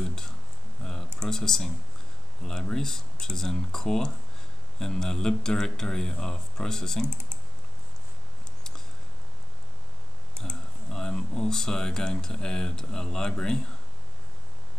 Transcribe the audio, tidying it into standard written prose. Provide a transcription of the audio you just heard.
Processing libraries, which is in core in the lib directory of processing. I'm also going to add a library.